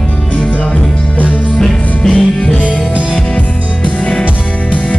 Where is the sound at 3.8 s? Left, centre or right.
Left.